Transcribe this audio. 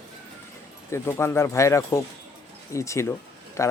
তো দোকানদার ভাইরা খুব ছিল, তারা।